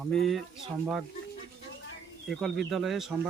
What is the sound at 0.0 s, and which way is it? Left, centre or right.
Speech, centre.